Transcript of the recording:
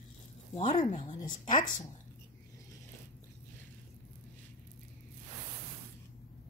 Watermelon is excellent.